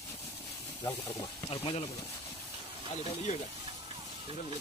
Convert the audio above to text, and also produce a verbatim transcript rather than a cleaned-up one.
আর কমা। আর কমা লাগবে। তাহলে তাহলে ইয়ে হয়ে যায়।